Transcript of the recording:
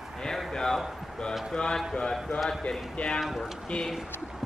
There we go. Good, good, good, good. Getting down, work keys.